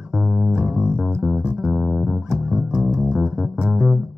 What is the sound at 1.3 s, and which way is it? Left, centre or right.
Music, centre.